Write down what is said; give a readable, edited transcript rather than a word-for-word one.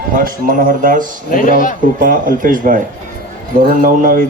First Manohardas, Agravat કૃપા અલ્પેશભાઈ. ધોરણ 9ના.